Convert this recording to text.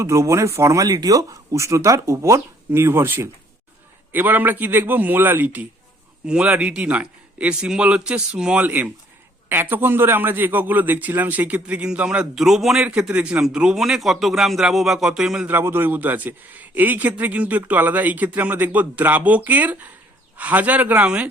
দ্রবণের ফর্মালিটিও উষ্ণতার উপর নির্ভরশীল। এবার আমরা কি দেখব? মোলালিটি। মোলারিটি নয়, এর সিম্বল হচ্ছে স্মল এম। এতক্ষণ ধরে আমরা যে এককগুলো দেখছিলাম সেই ক্ষেত্রে কিন্তু আমরা দ্রবণের ক্ষেত্রে দেখছিলাম দ্রবণে কত গ্রাম দ্রাব বা কত এমএল দ্রাব দ্রবীভূত আছে। এই ক্ষেত্রে কিন্তু একটু আলাদা। এই ক্ষেত্রে আমরা দেখব দ্রাবকের 1000 গ্রামে।